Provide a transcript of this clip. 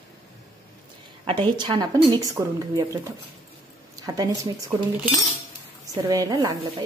आता हे छान आपण मिक्स करून घेऊया. प्रथम हातानेच मिक्स करून घेते, सर्व याला लागलं पाहिजे.